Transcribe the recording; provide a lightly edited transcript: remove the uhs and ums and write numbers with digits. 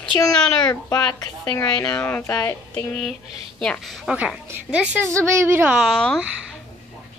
Chewing on her black thing right now, that thingy. Yeah, okay. This is the baby doll.